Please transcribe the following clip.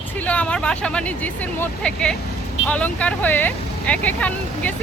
ছিল আমার বাসা মানে জিইসির মোড় থেকে অলংকার হয়ে এক এখান গেছি।